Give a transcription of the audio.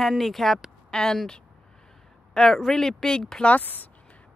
Handicap and a really big plus.